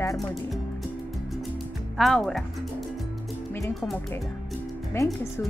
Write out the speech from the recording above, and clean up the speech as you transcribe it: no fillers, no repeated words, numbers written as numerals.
Muy bien. Ahora, miren cómo queda. ¿Ven que su